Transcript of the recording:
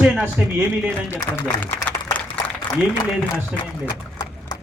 నష్టం ఏమీ లేదని చెప్పడం జరిగింది. ఏమీ లేదు, నష్టం ఏం లేదు.